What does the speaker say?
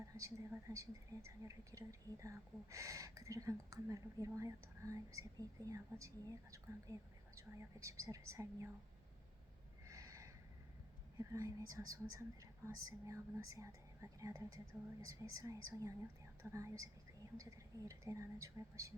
당신들과 당신들의 자녀를 기르리이다 하고 그들을 간곡한 말로 위로하였더라. 요셉이 그의 아버지의 가족과 함께 애굽에 거주하여 110세를 살며 에브라임의 자손 3대를 보았으며 므낫세의 아들 마길의 아들들도 요셉의 슬하에서 양육되었더라. 요셉이 그의 형제들에게 이르되 나는 죽을 것이나.